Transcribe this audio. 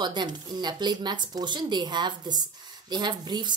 For them in applied maths portion, they have this, they have brief.